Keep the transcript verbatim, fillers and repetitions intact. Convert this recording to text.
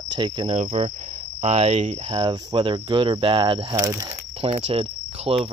Taken over, I have, whether good or bad, had planted clover.